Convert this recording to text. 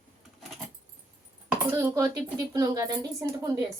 ఇప్పుడు ఇంకో తిప్పు తిప్పినాం కదండి, చింతపండు వేసి.